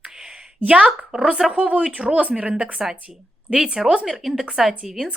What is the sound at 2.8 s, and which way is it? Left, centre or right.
Speech, centre.